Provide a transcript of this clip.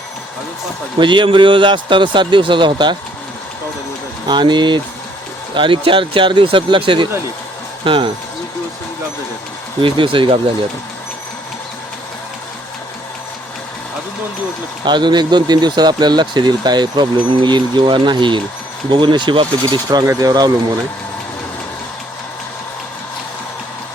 अजून 5-6 दिवस. म्हणजे एम्ब्रिओज असताना 7 दिवसाचा होता. 14 दिवस झाले. आणि आणि 4-4 दिवसात लक्षात येईल. झाली. हां. 20 दिवस गाब झाली आता. 20 दिवसाची गाभ झाली आता. अजून 2 दिवस लक्ष. अजून एक 2-3 दिवसात आपल्याला लक्ष देईल, काय प्रॉब्लेम येईल किंवा नाही येईल. बघू, नशीब आपलं किती स्ट्रॉंग आहे त्यावर अवलंबून आहे.